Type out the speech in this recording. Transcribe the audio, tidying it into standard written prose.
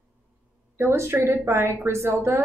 Illustrated by Griselda